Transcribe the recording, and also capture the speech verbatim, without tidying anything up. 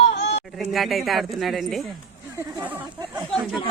రింగాట అయితే ఆడుతున్నాడండి.